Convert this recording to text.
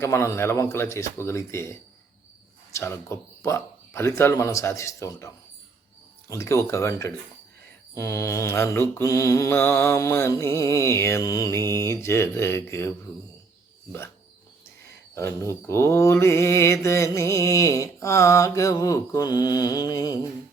మనం నెలవంకలా చేసుకోగలిగితే చాలా గొప్ప ఫలితాలు మనం సాధిస్తూ ఉంటాం. అందుకే ఒక కవి అంటాడు, అనుకున్నామని అన్నీ జరగవు, బా అనుకోలేదని ఆగవు కొన్ని.